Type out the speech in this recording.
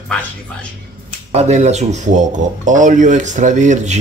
Facili, facili. Padella sul fuoco, olio extravergine.